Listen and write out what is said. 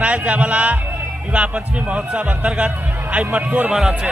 मनायल जायवला विवाह पंचमी महोत्सव अंतर्गत आइ मटकोर भऽ रहल छै।